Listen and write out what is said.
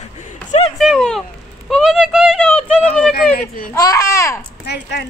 相信我，我不是故意的，我真的不是故意的。啊！那。